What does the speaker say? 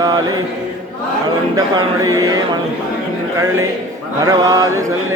அழுந்த பழனுடைய கழலே மறவாது.